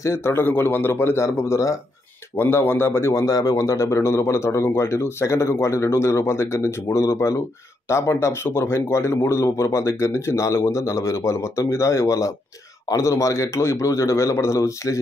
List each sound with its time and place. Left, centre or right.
0.0 s a man's voice: left
2.3 s a man's voice: left